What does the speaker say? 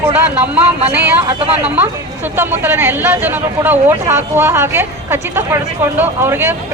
ಕೂಡ ನಮ್ಮ ಮನೆಯ ಅಥವಾ ನಮ್ಮ ಸುತ್ತಮುತ್ತಲಿನ ಎಲ್ಲ ಜನರು ಕೂಡ ವೋಟ್ ಹಾಕುವ ಹಾಗೆ ಖಚಿತಪಡಿಸಿಕೊಂಡು ಅವ್ರಿಗೆ.